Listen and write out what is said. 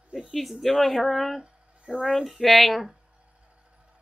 But she's doing her own thing.